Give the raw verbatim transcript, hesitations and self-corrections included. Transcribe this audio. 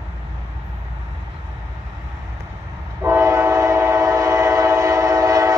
(no speech)